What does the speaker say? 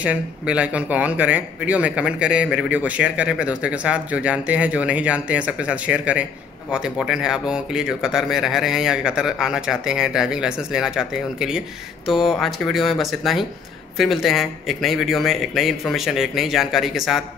Bell icon को on करें, video में कमेंट करें, मेरे वीडियो को शेयर करें अपने दोस्तों के साथ, जो जानते हैं जो नहीं जानते हैं सबके साथ शेयर करें। बहुत इंपॉर्टेंट है आप लोगों के लिए जो कतर में रह रहे हैं या कतर आना चाहते हैं, ड्राइविंग लाइसेंस लेना चाहते हैं उनके लिए। तो आज के वीडियो में बस इतना ही, फिर मिलते हैं एक नई वीडियो में एक नई इन्फॉर्मेशन एक नई जानकारी के साथ।